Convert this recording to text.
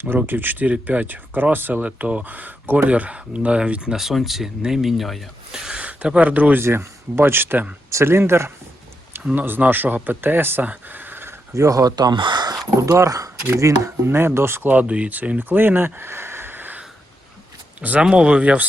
Років 4-5 красили, то колір навіть на сонці не міняє. Тепер, друзі, бачите циліндр з нашого ПТС. В його там удар, і він не доскладується, він клине. Замовив я в